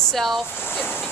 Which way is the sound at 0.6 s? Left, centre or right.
Left.